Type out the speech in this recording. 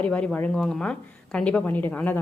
வாரி வழங்குவாங்கம்மா. கண்டிப்பாக பண்ணிவிடுங்க. அன்னதானம்.